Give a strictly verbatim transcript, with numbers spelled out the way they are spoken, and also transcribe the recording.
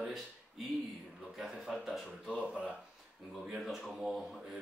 Y lo que hace falta, sobre todo para gobiernos como el